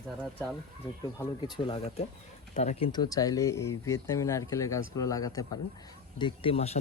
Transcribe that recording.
যারা চান যে একটু ভালো কিছু লাগাতে, তারা কিন্তু চাইলে এই ভিয়েতনামি নারকেলের গাছগুলো লাগাতে পারেন। দেখতে।